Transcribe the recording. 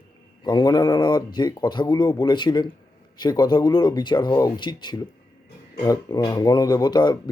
কঙ্গনা রানাওয়াত যে কথাগুলো বলেছিলেন সেই কথাগুলোরও বিচার হওয়া উচিত ছিল। গণদেবতা।